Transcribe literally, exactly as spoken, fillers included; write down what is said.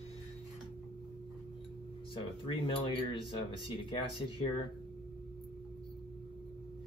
So three milliliters of acetic acid here.